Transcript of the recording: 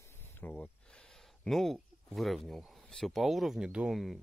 Вот. Ну, выровнял. Все по уровню. Дом.